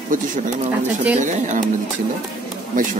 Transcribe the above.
2500 টাকা নর্মালি সব জায়গায়, আর আমরা দিচ্ছি 2200।